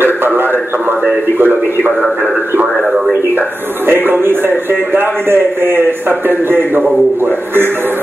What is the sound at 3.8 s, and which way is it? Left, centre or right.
Speech, right.